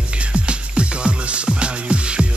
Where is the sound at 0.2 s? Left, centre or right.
Right.